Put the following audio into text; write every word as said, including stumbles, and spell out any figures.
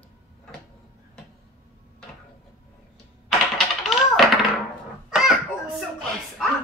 Oh, so close. Ah!